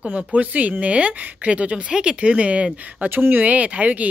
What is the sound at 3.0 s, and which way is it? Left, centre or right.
Speech, right.